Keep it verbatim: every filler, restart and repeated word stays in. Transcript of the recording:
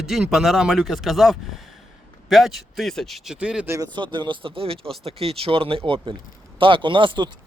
Дінь, панорама, люк, я сказав. п'ять тисяч чотири тисячі дев'ятсот дев'яносто дев'ять, ось такий чорний Opel. Так, у нас тут.